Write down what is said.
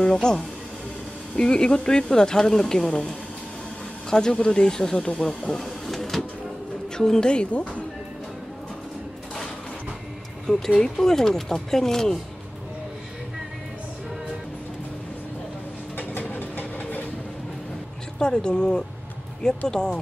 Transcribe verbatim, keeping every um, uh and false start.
올라가. 이거, 이것도 이쁘다. 다른 느낌으로. 가죽으로 돼 있어서도 그렇고. 좋은데 이거? 이거 되게 이쁘게 생겼다. 펜이. 색깔이 너무 예쁘다.